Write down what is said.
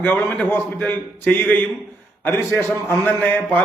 Government hospital ചെയ്യുകയും അതിനുശേഷം അന്നെ.